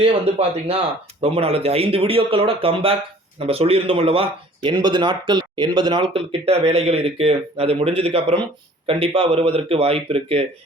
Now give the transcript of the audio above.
வந்து பார்த்தீங்கன்னா ரொம்ப நல்லது. 5 வீடியோக்களோட கம்பேக் நம்ம சொல்லியிருந்தோம் அல்லவா? 80 நாட்கள், 80 நாட்கள் கிட்ட வேலைகள் இருக்கு. அது முடிஞ்சதுக்கு அப்புறம் கண்டிப்பா வருவதற்கு வாய்ப்பு இருக்கு.